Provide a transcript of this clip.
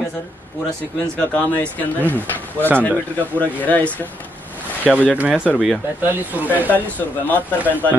Sir पूरा sequence का काम है इसके अंदर, पूरा 6 मीटर का पूरा घेरा है इसका। क्या बजट में है सर भैया? 4500 रुपए। 4500 रुपए मात्र।